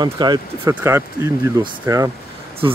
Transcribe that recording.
Vertreibt ihnen die Lust. Ja. So.